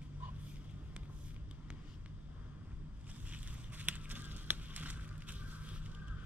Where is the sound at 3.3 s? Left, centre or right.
Right.